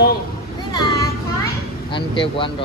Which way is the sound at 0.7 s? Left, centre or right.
Centre.